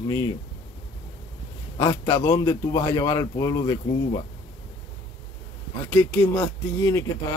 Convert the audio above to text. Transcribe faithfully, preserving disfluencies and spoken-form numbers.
Mío. ¿Hasta dónde tú vas a llevar al pueblo de Cuba? ¿A qué, qué más tiene que pagar?